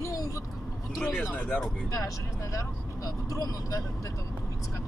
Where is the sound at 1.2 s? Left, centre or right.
Centre.